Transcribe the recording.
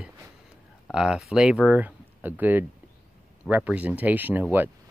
flavor, a good representation of what